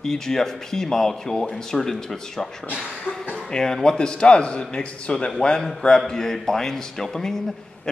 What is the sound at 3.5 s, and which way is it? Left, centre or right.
A man's voice, centre.